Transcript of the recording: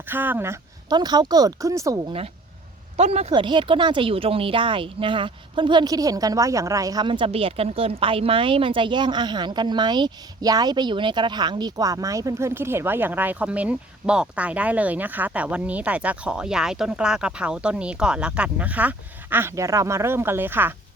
ข้างนะ ต้นเขาเกิดขึ้นสูงนะ ต้นมะเขือเทศก็น่าจะอยู่ตรงนี้ได้นะคะ เพื่อนๆคิดเห็นกันว่าอย่างไรคะมันจะเบียดกันเกินไปไหมมันจะแย่งอาหารกันไหมย้ายไปอยู่ในกระถางดีกว่าไหมเพื่อนๆคิดเห็นว่าอย่างไรคอมเมนต์บอกต่ายได้เลยนะคะ แต่วันนี้ต่ายจะขอย้ายต้นกล้ากระเพราต้นนี้ก่อนละกันนะคะอ่ะเดี๋ยวเรามาเริ่มกันเลยค่ะ